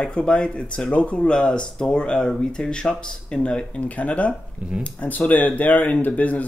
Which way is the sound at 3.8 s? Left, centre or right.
Left.